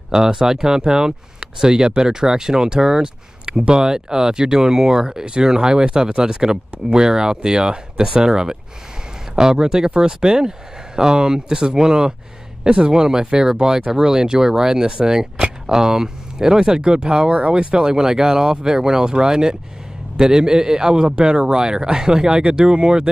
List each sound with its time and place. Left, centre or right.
0.1 s a man's voice: centre
17.3 s a man's voice: right